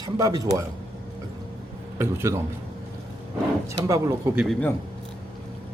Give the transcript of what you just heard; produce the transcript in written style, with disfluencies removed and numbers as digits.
찬밥이 좋아요. 아이고, 아이고 죄송합니다. 찬밥을 넣고 비비면.